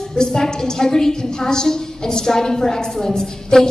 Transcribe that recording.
Respect, integrity, compassion, and striving for excellence. Thank